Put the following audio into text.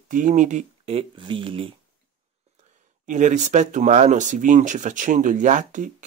timidi e vili. Il rispetto umano si vince facendo gli atti.